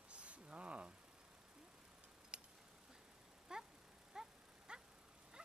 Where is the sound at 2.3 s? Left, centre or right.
Right.